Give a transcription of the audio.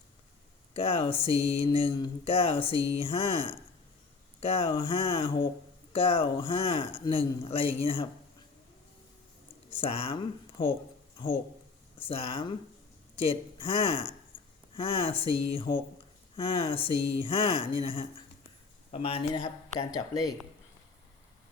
941 945 956 951 อะไรอย่างนี้นะครับ 3 6 6 3 7 5 5 4 6 5 4 5 นี่นะฮะ ประมาณนี้นะครับ การจับเลข